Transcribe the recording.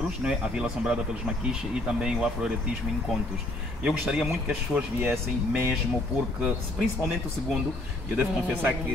Não é? A Vila Assombrada pelos Maquixe e também o Afroerotismo em Contos. Eu gostaria muito que as pessoas viessem mesmo, porque, principalmente o segundo, eu devo confessar que